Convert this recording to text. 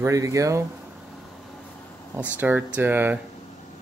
Ready to go. I'll start.